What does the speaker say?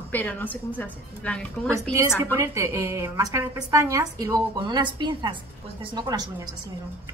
Pero no sé cómo se hace. En plan, es como unas pinzas, Pues tienes que ponerte máscara de pestañas y luego con unas pinzas, pues no con las uñas, así mismo.